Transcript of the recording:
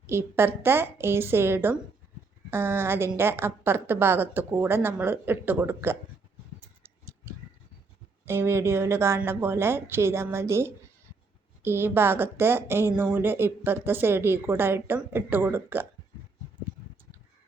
ഇപ്പുറത്തെ ഈ സൈഡും അതിന്റെ അപ്പുറത്തെ ഭാഗത്ത് കൂടെ നമ്മൾ ഇട്ട് കൊടുക്കുക. ഈ വീഡിയോയിൽ കാണുന്ന പോലെ ചെയ്താൽ മതി. ഈ ഭാഗത്തെ ഈ നൂല് ഇപ്പുറത്തെ സൈഡിൽ കൂടെ ആയിട്ടും ഇട്ട് കൊടുക്കുക.